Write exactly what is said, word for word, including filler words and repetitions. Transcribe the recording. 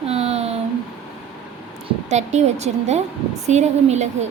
தட்டி வச்சுருந்த சீரக மிளகு.